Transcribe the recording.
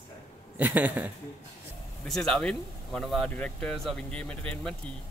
This is Avin, one of our directors of In-Game Entertainment. He